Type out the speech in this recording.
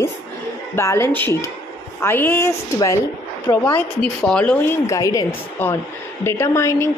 Balance sheet. IAS 12 provides the following guidance on determining